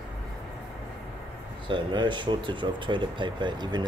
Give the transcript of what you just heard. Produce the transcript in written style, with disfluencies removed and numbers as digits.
So no shortage of toilet paper even